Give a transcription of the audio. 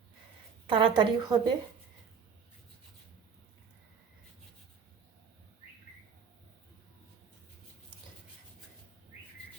তাড়াতাড়ি হবে।